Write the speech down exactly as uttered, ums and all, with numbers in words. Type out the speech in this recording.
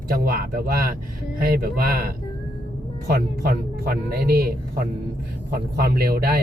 จังหวะแบบว่าให้แบบว่า ผ่อนผ่อนผ่อนไอ้นี่ผ่อนผ่อนความเร็วได้